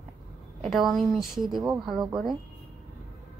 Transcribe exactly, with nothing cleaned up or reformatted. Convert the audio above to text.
এটাও আমি মিশিয়ে দেব ভালো করে।